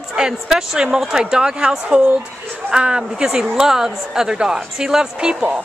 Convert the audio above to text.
And especially a multi-dog household, because he loves other dogs. He loves people.